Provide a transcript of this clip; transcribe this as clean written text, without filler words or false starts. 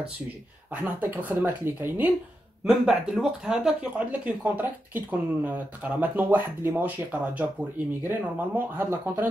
ال sujet. راح نعطيك الخدمات اللي كاينين، من بعد الوقت هذاك يقعد لك une contrainte كي تكون تقرا. Maintenant واحد اللي ماهوش يقرا جا pour immigrer، normalement هاد la contrainte.